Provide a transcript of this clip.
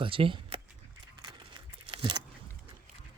까지. 네.